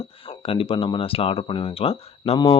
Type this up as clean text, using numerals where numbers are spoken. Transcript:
கண்டிப்பாக நம்ம நர்ஸில் ஆர்டர் பண்ணி வாங்கிக்கலாம். நம்ம.